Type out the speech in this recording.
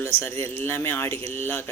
உள்ள சாரீ எல்லாமே ஆடி எல்லா.